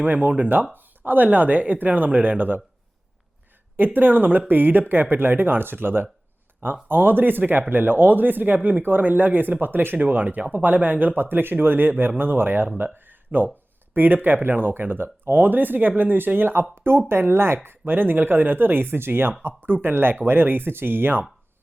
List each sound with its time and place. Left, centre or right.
0.0 s speech: right
3.8 s speech: right